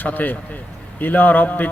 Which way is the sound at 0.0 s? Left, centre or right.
Left.